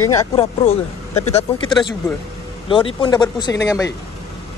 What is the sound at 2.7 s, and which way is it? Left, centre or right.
Speech, centre.